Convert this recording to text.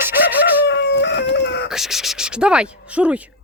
Кш-кш-кш. Давай, шуруй.